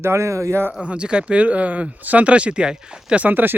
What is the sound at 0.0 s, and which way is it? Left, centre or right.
Speech, right.